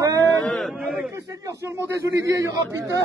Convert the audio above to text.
Avec le Seigneur sur le mont des Oliviers, il y aura Peter.